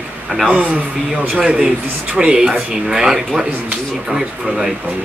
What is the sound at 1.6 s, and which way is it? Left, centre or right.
A man's voice, centre.